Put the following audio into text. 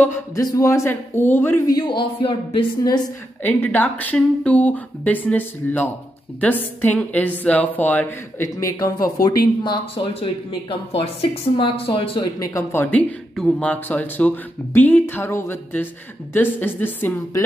This was an overview of your business introduction to business law. This thing is for, it may come for 14 marks also, it may come for 6 marks also, it may come for the 2 marks also. Be thorough with this. This is the simplest.